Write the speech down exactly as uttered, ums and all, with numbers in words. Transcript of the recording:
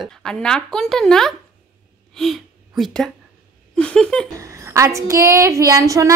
আর নাক কোনটা? নাক ওইটা। আজকে রিয়ান সোনা।